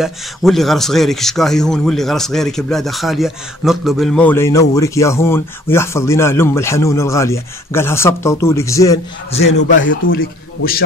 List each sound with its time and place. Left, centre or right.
0.0 s speech: centre
9.6 s a man's voice: left